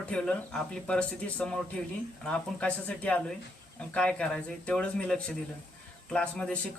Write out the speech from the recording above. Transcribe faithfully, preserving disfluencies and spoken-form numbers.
ठेवलं, आपली परिस्थिती समोर ठेवली आणि आपण कशासाठी आलोय आणि काय करायचंय तेवढंच मी लक्ष दिलं. क्लासमध्ये शिक.